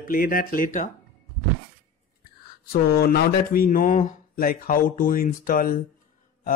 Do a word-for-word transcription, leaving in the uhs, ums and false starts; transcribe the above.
Play that later. So now that we know like how to install